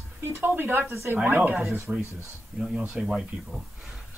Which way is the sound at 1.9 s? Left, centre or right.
Centre.